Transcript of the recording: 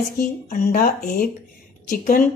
इसकी अंडा एक, चिकन।